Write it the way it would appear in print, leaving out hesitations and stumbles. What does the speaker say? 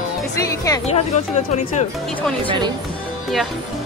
You see, you can't. You have to go to the 22. E22. Ready? Yeah.